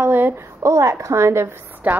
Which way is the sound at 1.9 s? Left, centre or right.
Right.